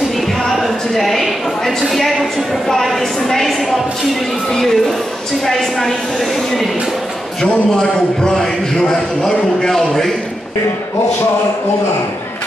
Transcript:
To be part of today and to be able to provide this amazing opportunity for you to raise money for the community. John Michael Brain, who has the local gallery, offside or no?